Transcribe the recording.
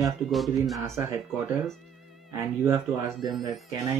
You have to go to the NASA headquarters and you have to ask them that can I